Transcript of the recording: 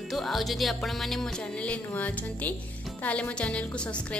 ଆଉ ଯଦି ଆପଣମାନେ ମୋ ଚ୍ୟାନେଲରେ ନୂଆ ଅଛନ୍ତି, ତାହେଲେ ମୋ ଚ୍ୟାନେଲକୁ ସବସ୍କ୍ରାଇବ୍।